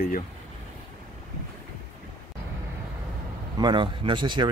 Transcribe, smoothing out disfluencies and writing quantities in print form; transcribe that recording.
Bueno, no sé si habéis